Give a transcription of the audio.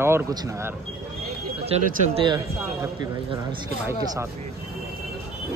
और कुछ ना यार। तो चलो चलते हैं हैप्पी भाई और हर्ष के भाई के साथ।